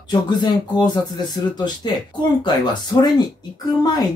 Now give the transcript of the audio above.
直前考察でするとして、今回はそれに行く前